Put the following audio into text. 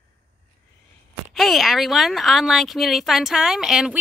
Hey everyone, online community fun time, and we